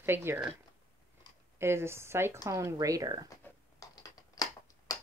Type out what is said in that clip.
Figure. It is a Cyclone Raider.